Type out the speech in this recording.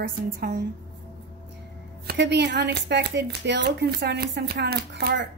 Person's home. Could be an unexpected bill concerning some kind of car.